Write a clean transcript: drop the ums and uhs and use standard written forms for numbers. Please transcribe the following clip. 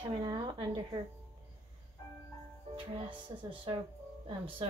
Coming out under her dress. This is so